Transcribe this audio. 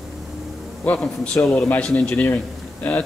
Welcome from Searle Automation Engineering.